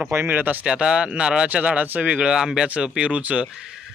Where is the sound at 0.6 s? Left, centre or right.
Centre.